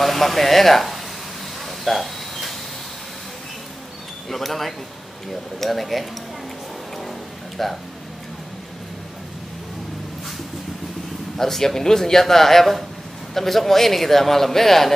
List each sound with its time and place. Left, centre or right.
0.0 s speech: centre
1.9 s a sound: centre
4.3 s speech: centre
7.1 s music: centre
11.3 s speech: centre